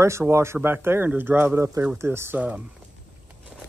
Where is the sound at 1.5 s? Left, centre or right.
Right.